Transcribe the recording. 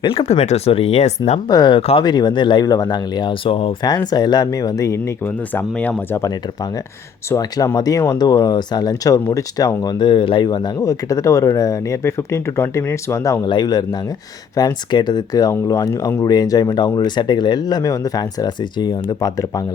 Welcome to Metro Story. Yes, நம்ம காவேரி வந்து லைவ்ல வந்தாங்க இல்லையா? ஸோ ஃபேன்ஸ் எல்லாருமே வந்து இன்றைக்கி வந்து செம்மையாக மஜா பண்ணிகிட்டு இருப்பாங்க. ஸோ ஆக்சுவலாக மதியம் வந்து லஞ்ச் அவர் முடிச்சுட்டு அவங்க வந்து லைவ் வந்தாங்க. ஒரு கிட்டத்தட்ட ஒரு nearby 15 to 20 minutes வந்து அவங்க லைவ்ல இருந்தாங்க. ஃபேன்ஸ் கேட்டதுக்கு அவங்களும் அவங்களுடைய என்ஜாய்மெண்ட், அவங்களுடைய சேட்டைகள் எல்லாமே வந்து ஃபேன்ஸ் ரசித்து வந்து பார்த்துருப்பாங்க.